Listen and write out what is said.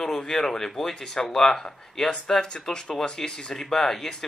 Уверовали, бойтесь Аллаха и оставьте то, что у вас есть из риба, если